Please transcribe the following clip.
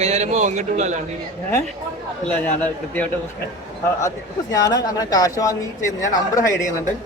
മോഹം കിട്ടുള്ളൂ അല്ലാണ്ട്. ഇല്ല, ഞാൻ കൃത്യമായിട്ട് ഞാൻ അങ്ങനെ കാശ് വാങ്ങി ചെയ്യുന്നു. ഞാൻ നമ്പർ ഹൈഡ് ചെയ്യുന്നുണ്ട്.